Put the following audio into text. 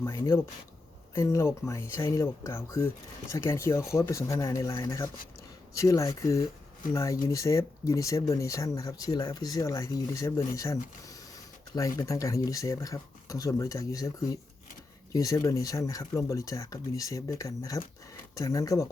ใหม่นี่ระบบ อันนี้ระบบใหม่ใช่นี่ระบบเก่าคือสแกน QR code ไปสนทนาใน Line นะครับ ชื่อ Line คือ Line UNICEF UNICEF Donation นะครับ ชื่อ Line Official Line คือ UNICEF Donation Line เป็นทางการของ UNICEF นะครับ ของส่วนบริจาค UNICEF คือ UNICEF Donation นะครับ ร่วมบริจาคกับ UNICEF ด้วยกันนะครับ จากนั้นก็บอก